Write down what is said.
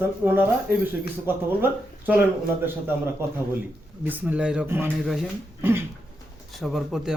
ওনারা এই বিষয়ে কিছু কথা বলবেন, চলেন ওনাদের সাথে আমরা কথা বলি। বিসমিল্লাহির রহমানির রহিম। সবার প্রতি।